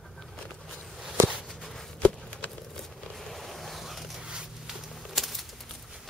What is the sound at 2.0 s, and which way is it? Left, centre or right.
Chop, left.